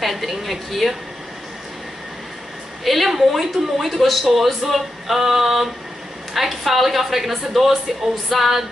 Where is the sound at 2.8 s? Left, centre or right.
Centre.